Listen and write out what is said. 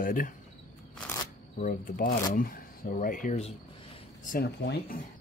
Or of the bottom. So right here's center point.